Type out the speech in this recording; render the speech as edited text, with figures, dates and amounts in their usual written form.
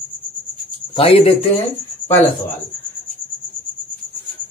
तो आइए देखते हैं पहला सवाल।